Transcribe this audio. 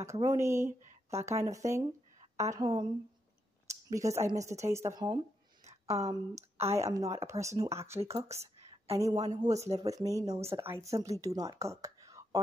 Macaroni, that kind of thing at home because I miss the taste of home. I am not a person who actually cooks. Anyone who has lived with me knows that I simply do not cook.